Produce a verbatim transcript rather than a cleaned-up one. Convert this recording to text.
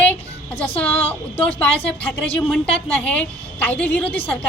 जसं उद्धव बाळासाहेब ठाकरे जे म्हणतात ना, हे कायदेविरोधी सरकार.